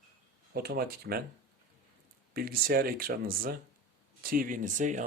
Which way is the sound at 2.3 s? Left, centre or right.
Right.